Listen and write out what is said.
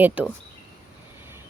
Itu.